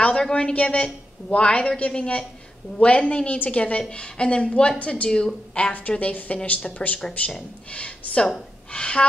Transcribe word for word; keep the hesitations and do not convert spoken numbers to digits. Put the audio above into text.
How they're going to give it, why they're giving it, when they need to give it, and then what to do after they finish the prescription. So how